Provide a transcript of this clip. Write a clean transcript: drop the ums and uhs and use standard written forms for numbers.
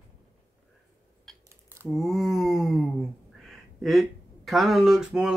Ooh, it kind of looks more